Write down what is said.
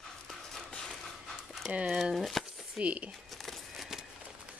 And let's see.